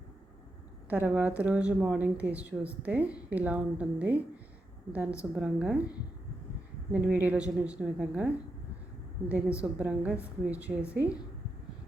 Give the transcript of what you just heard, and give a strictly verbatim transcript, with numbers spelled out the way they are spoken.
తర్వాత రోజు మార్నింగ్ తీసి చూస్తే ఇలా ఉంటుంది. దాన్ని శుభ్రంగా నేను వీడియోలో చూపించిన విధంగా దీన్ని శుభ్రంగా స్క్వీజ్ చేసి.